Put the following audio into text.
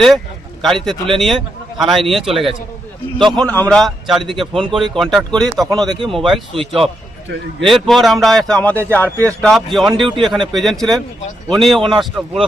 গাড়িতে তুলে নিয়ে থানায় নিয়ে চলে গেছে। তখন আমরা চারিদিকে ফোন করি, কন্ট্যাক্ট করি, তখনও দেখি mobile switch off. এরপর আমরা আমাদের যে আরপিএস স্টাফ যে অন ডিউটি এখানে প্রেজেন্ট ছিলেন, উনি ওনার পুরো।